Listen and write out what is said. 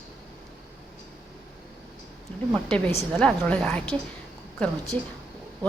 ನೋಡಿ, ಮೊಟ್ಟೆ ಬೇಯಿಸಿದಲ್ಲ, ಅದರೊಳಗೆ ಹಾಕಿ ಕುಕ್ಕರ್ ಮುಚ್ಚಿ.